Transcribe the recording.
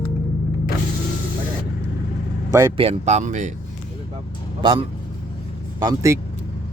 ไปเปลี่ยนปั๊มพี่ ปั๊มติ๊ก